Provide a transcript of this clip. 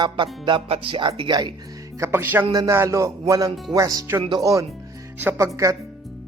Dapat si Ate Guy. Kapag siyang nanalo, walang question doon sapagkat